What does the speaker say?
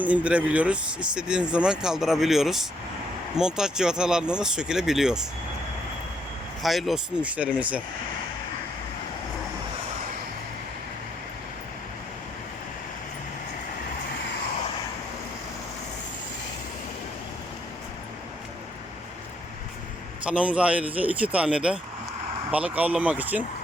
İndirebiliyoruz. İstediğimiz zaman kaldırabiliyoruz. Montaj civatalarından da sökülebiliyor. Hayırlı olsun müşterimize. Kanalımıza ayrıca iki tane de balık avlamak için.